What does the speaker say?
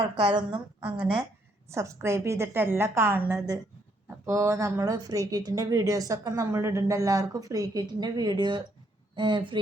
ആൾക്കാരൊന്നും അങ്ങനെ സബ്സ്ക്രൈബ് ചെയ്തിട്ടല്ല കാണുന്നത്. അപ്പോൾ നമ്മൾ ഫ്രീ കിറ്റിന്റെ വീഡിയോസൊക്കെ നമ്മൾ ഇടുന്നുണ്ട്. എല്ലാവർക്കും ഫ്രീ കിറ്റിന്റെ വീഡിയോ, ഫ്രീ.